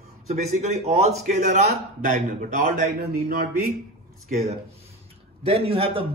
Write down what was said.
So basically all scalar are diagonal, but all diagonal need not be scalar. Then you have the